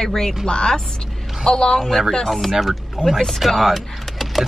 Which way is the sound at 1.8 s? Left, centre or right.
Centre.